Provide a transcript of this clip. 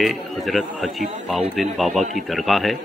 हज़रत हाजी बहाउद्दीन बाबा की दरगाह है।